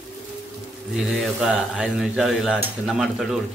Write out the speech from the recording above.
దీన్ని ఒక 5 నిమిషాలు ఇలా చిన్న మంటతోటి.